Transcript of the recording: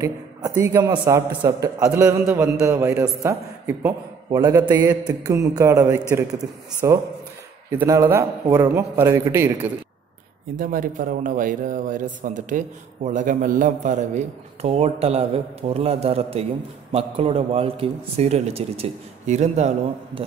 அதிகமாக சாப்பிட்டு சாப்பிட்டு அதிலிருந்து வந்த வைரஸ் தான் இப்போ உலகத்தையே திக்குமுக்காட வச்சிருக்குது. ஸோ இதனால தான் உலகமும் பரவிக்கிட்டு இருக்குது. இந்த மாதிரி பரவுன வைரஸ் வந்துட்டு உலகமெல்லாம் பரவி டோட்டலாகவே பொருளாதாரத்தையும் மக்களோட வாழ்க்கையும் சீரழிச்சிருச்சு. இருந்தாலும் இந்த